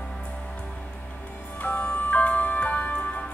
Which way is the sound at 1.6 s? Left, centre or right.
Left.